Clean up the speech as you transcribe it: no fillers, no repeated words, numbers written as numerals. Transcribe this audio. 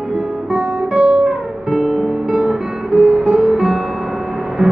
(no speech)